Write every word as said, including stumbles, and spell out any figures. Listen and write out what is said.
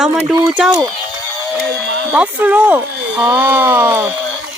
เรามาดูเจ้า buffalo อ๋อ。